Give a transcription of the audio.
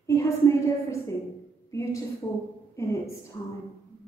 He has made everything beautiful in its time.